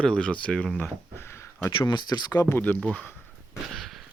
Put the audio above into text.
Лежать, вся ерунда. А чому мастерська буде, бо.